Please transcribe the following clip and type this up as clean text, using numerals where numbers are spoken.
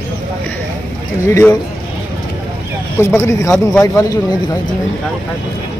Video कुछ बकरी दिखा दूँ वाइट वाली जो नहीं दिखाई थी मैंने।